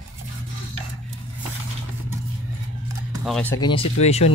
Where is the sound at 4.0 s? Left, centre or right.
Centre.